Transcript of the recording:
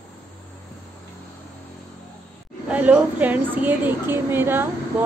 Hello friends, ये देखिए मेरा।